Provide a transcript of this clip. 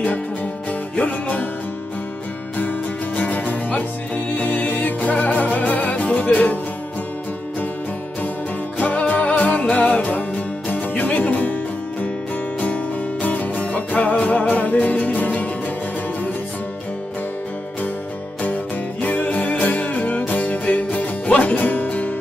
やかな夜の街角で叶わぬ夢の別れいくつ雪で終わる。